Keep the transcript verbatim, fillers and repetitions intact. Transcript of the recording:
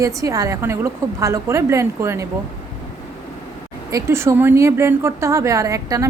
দিয়েছি আর এখন এগুলো খুব ভালো করে ব্লেন্ড করে নেব। একটু সময় নিয়ে ব্লেন্ড করতে হবে আর একটানা।